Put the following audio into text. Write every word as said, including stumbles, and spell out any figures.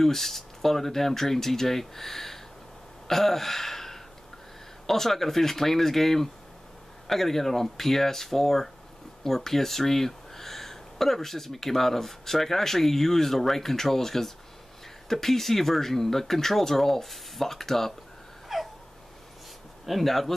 Follow the damn train, T J. Uh, also, I gotta finish playing this game. I gotta get it on P S four or P S three, whatever system it came out of, so I can actually use the right controls, 'cause the P C version, the controls are all fucked up. And that was